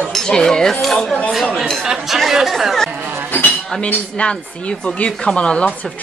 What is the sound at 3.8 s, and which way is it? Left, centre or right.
Dishes, left.